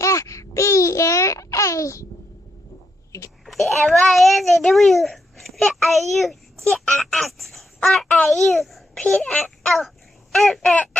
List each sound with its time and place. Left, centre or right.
0.0 s babbling: left
3.4 s a child's voice: centre